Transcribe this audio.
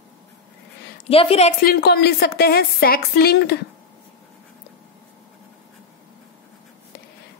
या फिर x linked को हम लिख सकते हैं सेक्स लिंक्ड।